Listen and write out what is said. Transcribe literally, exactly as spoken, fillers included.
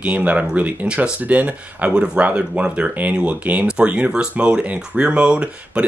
Game that I'm really interested in. I would have rathered one of their annual games for universe mode and career mode, but